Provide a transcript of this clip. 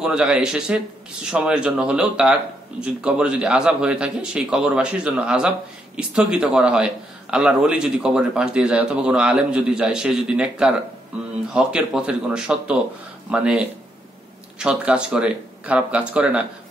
কোনো জায়গায় এসেছে, কিছু সময়ের জন্য হলেও তার কবরে যদি আযাব হয়ে থাকে, সেই কবরবাসীর জন্য আযাব স্থগিত করা হয়। আল্লাহর ওলি যদি কবরের পাশ দিয়ে যায় অথবা কোনো আলেম যদি যায়, সে যদি নেককার হকের পথের কোনো সত্য মানে সৎ কাজ করে, খারাপ কাজ করে না,